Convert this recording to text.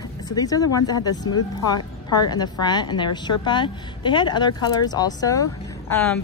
So these are the ones that had the smooth part in the front, and they were Sherpa. They had other colors also.